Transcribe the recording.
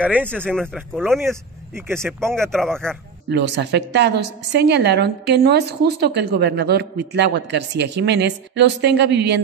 Carencias en nuestras colonias y que se ponga a trabajar. Los afectados señalaron que no es justo que el gobernador Cuitláhuac García Jiménez los tenga viviendo.